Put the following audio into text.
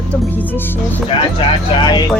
তো ভিজে শেষ। তারপরে।